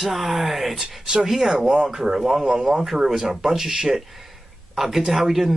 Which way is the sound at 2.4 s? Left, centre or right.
Right.